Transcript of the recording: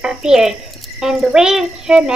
Appeared and waved her.